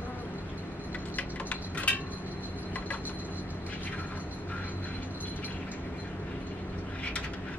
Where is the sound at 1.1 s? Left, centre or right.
Left.